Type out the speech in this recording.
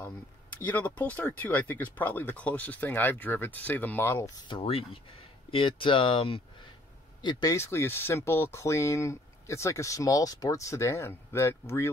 You know, the Polestar 2, I think, is probably the closest thing I've driven to, say, the Model 3. It basically is simple, clean. It's like a small sports sedan that